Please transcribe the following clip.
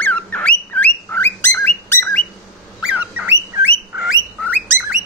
(no speech)